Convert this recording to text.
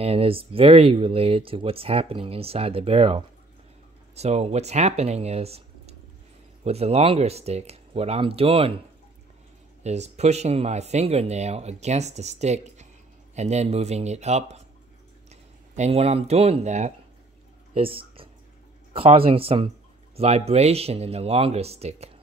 And it's very related to what's happening inside the barrel. So what's happening is, with the longer stick, what I'm doing is pushing my fingernail against the stick and then moving it up. And when I'm doing that, it's causing some vibration in the longer stick.